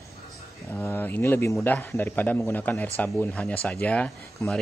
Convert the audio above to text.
Ini lebih mudah daripada menggunakan air sabun. Hanya saja kemarin.